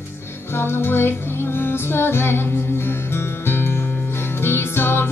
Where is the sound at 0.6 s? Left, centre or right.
Left.